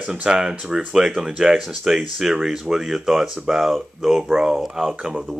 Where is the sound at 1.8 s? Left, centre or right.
Centre.